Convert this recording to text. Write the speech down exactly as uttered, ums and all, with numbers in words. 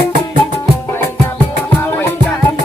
মুম্বাই যাবো হাওয়াই গাড়ি।